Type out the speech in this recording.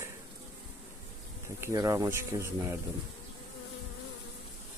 Такі рамочки з медом.